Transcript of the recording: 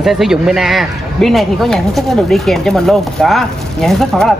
Sẽ sử dụng pin AA. Pin này thì có nhà sản xuất nó được đi kèm cho mình luôn. Đó, nhà sản xuất họ rất là.